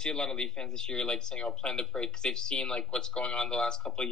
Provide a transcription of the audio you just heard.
See a lot of Leaf fans this year like saying, "Oh, plan the parade," because they've seen like what's going on the last couple of